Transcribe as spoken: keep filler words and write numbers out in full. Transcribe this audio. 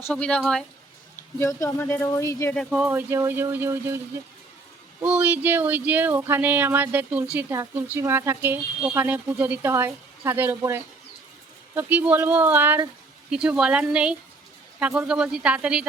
অসুবিধা হয়। যেহেতু আমাদের ওই যে দেখো, ওই যে ওই যে ওই যে ওই যে ওই যে ওই যে ওই যে ওখানে আমাদের তুলসী তুলসী মা থাকে, ওখানে পুজো দিতে হয় ছাদের উপরে। তো কি বলবো, আর কিছু বলার নেই। ঠাকুরকে বলছি তাড়াতাড়ি।